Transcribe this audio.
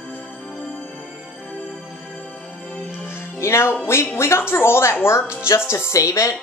You know, we got through all that work just to save it.